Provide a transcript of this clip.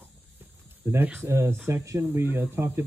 The next section we talked about.